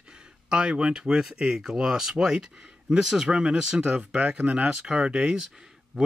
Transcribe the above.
I went with a gloss white, and this is reminiscent of back in the NASCAR days.